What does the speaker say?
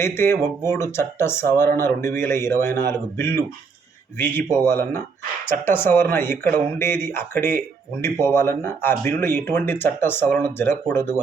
అయితే వక్ఫ్ బోర్డు చట్ట సవరణ 2024 బిల్లు వీగిపోవాలన్నా, చట్ట సవరణ ఇక్కడ ఉండేది అక్కడే ఉండిపోవాలన్నా, ఆ బిల్లులో ఎటువంటి చట్ట సవరణ జరగకూడదు.